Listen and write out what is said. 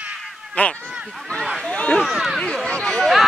No.